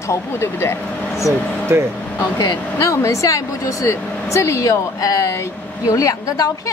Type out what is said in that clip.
头部，对不对？对对。 OK，那我们下一步就是这里有两个刀片。